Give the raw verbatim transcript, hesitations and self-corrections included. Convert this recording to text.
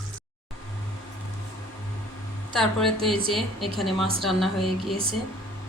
তারপরে তো এই যে এখানে মাছ রান্না হয়ে গিয়েছে।